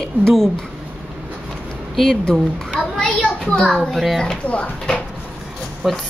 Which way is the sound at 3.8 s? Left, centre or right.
Centre.